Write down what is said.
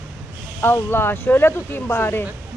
Allah şöyle tutayım bari.